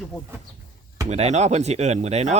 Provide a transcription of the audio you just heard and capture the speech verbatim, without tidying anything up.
มื้อใดเนาะเพิ่นสิเอิ้นมื้อใดเนาะ